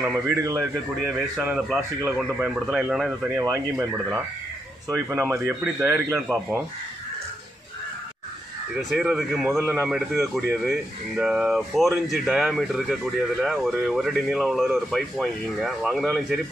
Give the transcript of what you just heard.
நம்ம வீடுகளில் இருக்கக்கூடிய வேஸ்ட்டான இந்த பிளாஸ்டிக்கில் கொண்டு பயன்படுத்தலாம், இல்லைன்னா இதை தனியாக வாங்கியும் பயன்படுத்தலாம். ஸோ இப்போ நம்ம அதை எப்படி தயாரிக்கலாம்னு பார்ப்போம். இதை செய்கிறதுக்கு முதல்ல நாம் எடுத்துக்கக்கூடியது இந்த 4 இன்ச்சு டயாமீட்டர் இருக்கக்கூடியதில் ஒரு அடி நீளம் உள்ளதில் ஒரு பைப் வாங்கிக்கிங்க. வாங்கினாலும் சரி,